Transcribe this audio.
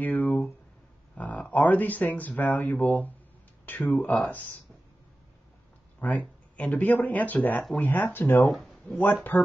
Are these things valuable to us? Right? And to be able to answer that, we have to know what